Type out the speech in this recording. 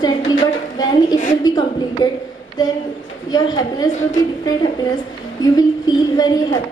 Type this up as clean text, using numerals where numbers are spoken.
But when it will be completed, then your happiness will be different happiness. You will feel very happy.